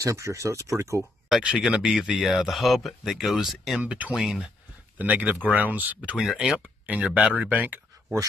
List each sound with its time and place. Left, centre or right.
0.0 s speech: right
1.6 s speech: centre
3.8 s speech: centre
4.9 s speech: right
5.9 s speech: centre; by 7.8 s right